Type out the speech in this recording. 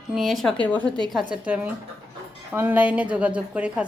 নিয়ে শখের বশত এই খাঁচাটা আমি অনলাইনে যোগাযোগ করে।